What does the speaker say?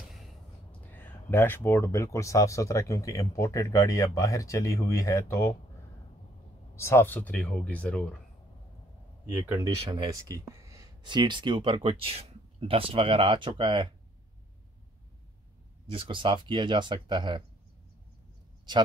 Dashboard बिल्कुल साफ़ सुथरा, क्योंकि इम्पोर्टेड गाड़ी है, बाहर चली हुई है तो साफ़ सुथरी होगी ज़रूर। ये कंडीशन है इसकी। सीट्स के ऊपर कुछ डस्ट वगैरह आ चुका है जिसको साफ़ किया जा सकता है। छत।